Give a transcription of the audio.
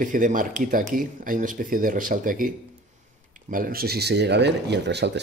Especie de marquita aquí, hay una especie de resalte aquí, ¿vale? No sé si se llega a ver, y el resalte.